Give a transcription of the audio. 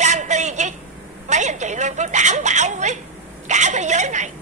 Guarantee với mấy anh chị luôn, tôi đảm bảo với cả thế giới này.